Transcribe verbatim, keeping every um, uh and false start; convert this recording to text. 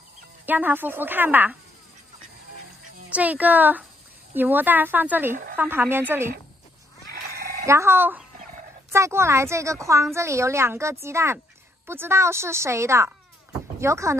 让它孵孵看吧。这个隐窝蛋放这里，放旁边这里，然后再过来这个筐，这里有两个鸡蛋，不知道是谁的，有可能。